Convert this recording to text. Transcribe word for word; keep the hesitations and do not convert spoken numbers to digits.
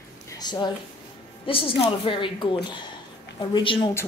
So this is not a very good original to